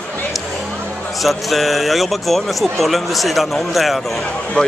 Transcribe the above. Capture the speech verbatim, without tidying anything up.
Så att eh, jag jobbar kvar med fotbollen vid sidan om det här då. Vad